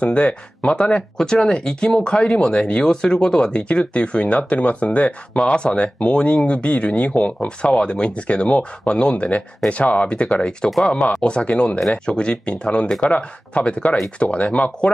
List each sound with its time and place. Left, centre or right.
0.0 s speech: left